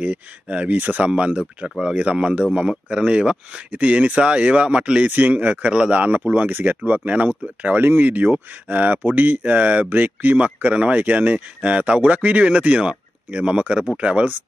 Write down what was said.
Visa සම්බන්ධව, පිට රටවල් වගේ සම්බන්ධව මම කරන ඒවා. ඉතින් ඒ නිසා ඒවා මට ලේසියෙන් කරලා දාන්න පුළුවන්, කිසි ගැටලුවක් නෑ. නමුත් ට්‍රැවලින් වීඩියෝ පොඩි බ්‍රේක් වීමක් කරනවා. ඒ කියන්නේ තව ගොඩක් වීඩියෝ එන්න තියෙනවා. මම කරපු ට්‍රැවල්ස්.